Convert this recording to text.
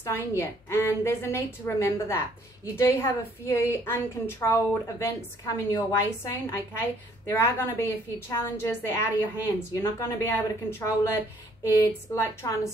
Stone yet, and there's a need to remember that. You do have a few uncontrolled events coming your way soon, okay? There are going to be a few challenges. They're out of your hands. You're not going to be able to control it. It's like trying to